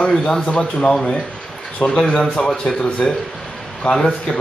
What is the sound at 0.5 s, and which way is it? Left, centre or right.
Speech, left.